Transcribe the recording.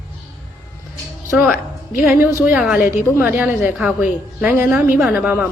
ဆိုတော့ပြည်ခိုင်ဖြိုးအစိုးရကလည်းဒီပုံမှန်120ခါခွေးနိုင်ငံသားမိဘနှစ်ပါးမှ